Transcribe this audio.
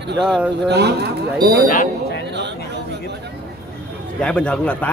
Đó vậy. Giải Bình Thuận là 8.